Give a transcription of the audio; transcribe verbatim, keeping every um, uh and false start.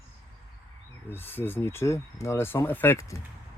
Z zniczy, no ale są efekty.